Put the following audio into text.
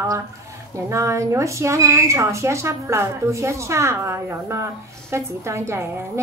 Nim no nyuaj siab thiab ntshaus siab tshaj plaws, tu siab tshaj uas zaum no koj txiv tau ncaim nej.